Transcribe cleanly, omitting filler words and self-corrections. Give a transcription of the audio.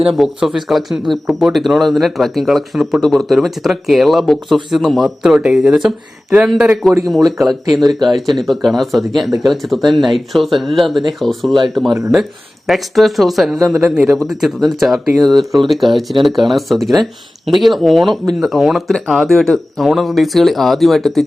Box office collection report, ഇതിനോടൊപ്പം തന്നെ tracking collection report പുറത്തു വരുമ്പോൾ ചിത്രം കേരള ബോക്സ് ഓഫീസിൽ നിന്ന് മാത്രമായിട്ട് ഏകദേശം 2.5 കോടിക്ക് മുകളിൽ കളക്ട് ചെയ്യുന്ന ഒരു കാഴ്ചയാണ് ഇപ്പോൾ കാണാൻ സാധിക്കുക. എന്തൊക്കെയാണ് ചിത്രത്തിന്റെ നൈറ്റ് ഷോസ് എല്ലാം തന്നെ ഹൗസ്ഫുള്ളായിട്ട് മാറിയിട്ടുണ്ട്. എക്സ്ട്രാ ഷോസ് എല്ലാം തന്നെ നിരവധി ചിത്രത്തിന് ചാർട്ട് ചെയ്യുന്നതായിട്ടുള്ളൊരു കാഴ്ചയാണ് കാണാൻ സാധിക്കുന്നത്. എന്തൊക്കെയാണ് ഓണത്തിന് ആദ്യമായിട്ട് ഓണം റിലീസുകളിൽ ആദ്യമായിട്ട് എത്തിയ.